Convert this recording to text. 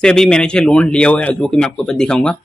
अभी मैंने जो लोन लिया हुआ है जो कि मैं आपको दिखाऊंगा।